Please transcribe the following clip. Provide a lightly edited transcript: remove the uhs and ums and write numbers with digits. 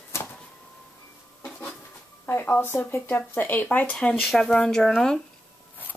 I also picked up the 8x10 Chevron Journal.